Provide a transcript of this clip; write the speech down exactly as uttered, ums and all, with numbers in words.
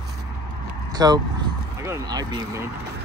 Cope. I got an I-beam, man.